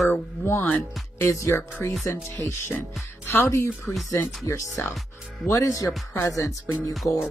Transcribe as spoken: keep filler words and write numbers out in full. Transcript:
One is your presentation. How do you present yourself? What is your presence when you go